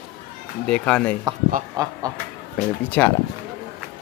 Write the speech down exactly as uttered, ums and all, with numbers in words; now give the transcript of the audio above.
देखा नहीं। मेरे पीछे आ रहा।